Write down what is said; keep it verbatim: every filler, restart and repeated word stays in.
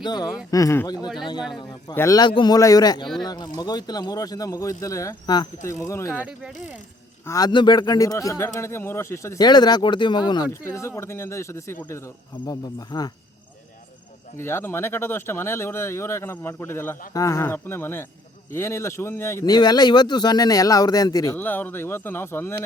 ಹ್ಞೂ ಹ್ಞೂ ಅವಾಗಿಂದ ಚೆನ್ನಾಗಿ ನಮ್ಮಪ್ಪ. ಎಲ್ಲದಕ್ಕೂ ಮೂಲ ಇವರೇ. ಎಲ್ಲ ನಮ್ಮ ಮಗು ಇತ್ತಿಲ್ಲ, ಮೂರು ವರ್ಷದಿಂದ ಮಗು ಇದ್ದಲೇ ಇತ್ತು, ಈಗ ಮಗುನೂ ಇದೆ. ಅದನ್ನು ಬೇಡ್ಕೊಂಡಿದ್ದು. ಮೂರು ವರ್ಷ ಬೇಡ್ಕೊಂಡಿದ್ದೆ, ಮೂರು ವರ್ಷ ಇಷ್ಟು ದಿವಸ. ಹೇಳಿದ್ರಾ ಕೊಡ್ತೀವಿ ಮಗುನ ಅಂತ? ಇಷ್ಟು ದಿವಸ ಕೊಡ್ತೀನಿ ಅಂದ್ರೆ ಇಷ್ಟು ದಿವಸ ಕೊಟ್ಟಿದ್ರು ಅವ್ರು. ಅಬ್ಬಬ್ಬಬ್ಬ, ಹಾಂ. ಈಗ ಯಾವ್ದು ಮನೆ ಕಟ್ಟೋದು ಅಷ್ಟೇ, ಮನೆಯಲ್ಲಿ ಇವರೇ ಇವರೇ ಕಣ ಮಾಡ್ಕೊಟ್ಟಿದ್ದೆಲ್ಲ. ಅಪ್ಪನೇ ಮನೆ ಏನಿಲ್ಲ, ಶೂನ್ಯ ಆಗಿತ್ತು. ನೀವೆಲ್ಲ ಇವತ್ತು ಸೊನ್ನೆನೆ, ಎಲ್ಲ ಅವ್ರದ್ದೇ ಅಂತೀರಿ. ಎಲ್ಲ ಅವ್ರದ್ದು. ಇವತ್ತು ನಾವು ಸೊನ್ನೆನೇ.